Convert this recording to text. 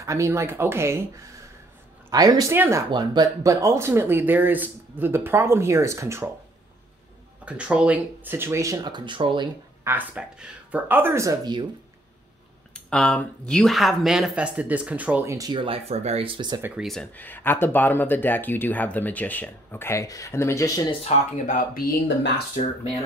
I mean, like, okay, I understand that one, but ultimately there is, the problem here is control. A controlling situation, a controlling aspect. For others of you, you have manifested this control into your life for a very specific reason. At the bottom of the deck, you do have the Magician, okay? And the Magician is talking about being the master.